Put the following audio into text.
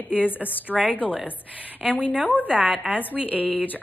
Is astragalus. And we know that as we age,